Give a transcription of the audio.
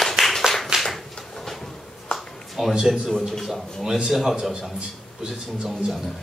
我们先自我介绍，我们是号角响起，不是金钟奖的。